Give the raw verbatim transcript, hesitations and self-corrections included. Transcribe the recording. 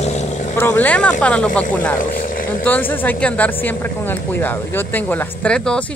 Problema para los vacunados. Entonces hay que andar siempre con el cuidado. Yo tengo las tres dosis.